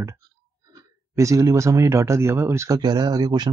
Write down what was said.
Basically बस हमें ये डाटा दिया हुआ है और इसका कह रहा है आगे क्वेश्चन।